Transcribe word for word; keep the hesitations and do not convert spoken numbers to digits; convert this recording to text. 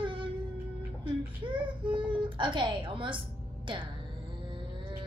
Okay, almost done.